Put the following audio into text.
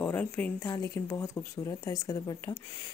Floral print था, लेकिन बहुत खूबसूरत था इसका दुपट्टा।